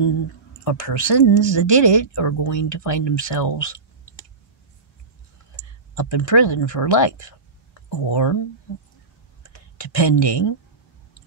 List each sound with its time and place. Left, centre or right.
0.7 s speech: left
5.6 s speech: left
9.8 s speech: left